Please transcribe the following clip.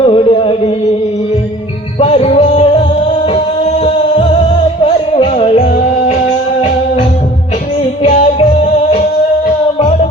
ಓಡ್ಯಾಡಿ. ಪರಿವಾಳ ಪರಿವಾಳ ಪ್ರೀತ್ಯಾಗ.